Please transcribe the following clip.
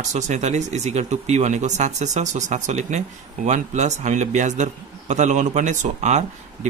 847 is equal to P भनेको 700 छ, सो 700 लेख्ने, 1 प्लस हामीले ब्याज दर पत्ता लगाउनु पर्ने, सो are.